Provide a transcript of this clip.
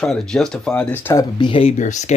Try to justify this type of behavior.